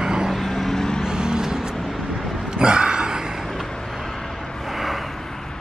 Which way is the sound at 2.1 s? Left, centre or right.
Right.